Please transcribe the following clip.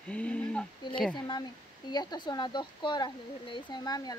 Y le dice mami, y estas son las dos coras, le dice mami.